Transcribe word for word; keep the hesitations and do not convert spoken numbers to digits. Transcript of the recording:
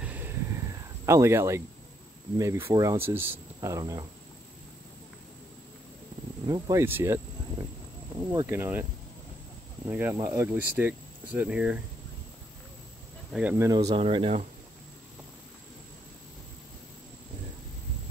I only got like maybe four ounces. I don't know. No bites yet. I'm working on it. I got my ugly stick sitting here. I got minnows on right now.